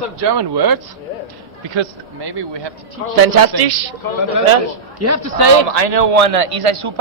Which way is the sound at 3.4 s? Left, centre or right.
Right.